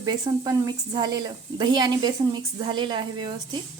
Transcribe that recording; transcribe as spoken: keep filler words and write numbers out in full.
बेसन पण मिक्स झालेलं, दही आणि बेसन मिक्स झालेलं आहे व्यवस्थित.